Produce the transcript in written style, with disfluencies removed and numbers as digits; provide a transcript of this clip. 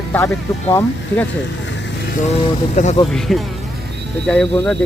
তাপ একটু কম, ঠিক আছে? তো দেখতে থাকো ভিড়। তো যাই হোক বন্ধুরা।